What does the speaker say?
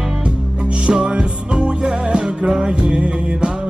Що існує країна.